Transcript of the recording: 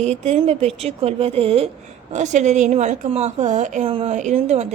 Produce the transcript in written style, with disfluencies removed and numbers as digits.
திரும்ப பெற்றுக்கொள்வது சிலரின் வழக்கமாக இருந்து வந்தது.